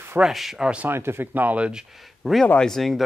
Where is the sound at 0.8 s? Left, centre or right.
Right.